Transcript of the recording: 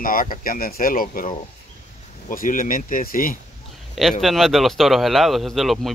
Una vaca que anda en celo, pero posiblemente sí. Este no es de los toros helados, es de los muy